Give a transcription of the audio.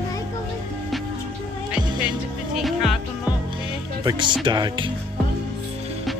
It depends if they take card or not, okay? Big stag.